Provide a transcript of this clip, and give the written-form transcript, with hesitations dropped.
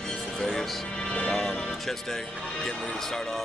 Beautiful Vegas. Chest day, getting ready to start off.